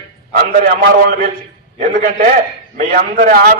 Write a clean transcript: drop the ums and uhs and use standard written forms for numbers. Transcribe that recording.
అందరి ఎంఆర్ఓలను పిలిచి, ఎందుకంటే మీ అందరి.